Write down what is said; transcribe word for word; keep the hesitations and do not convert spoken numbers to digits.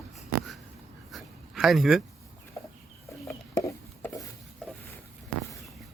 하연이는?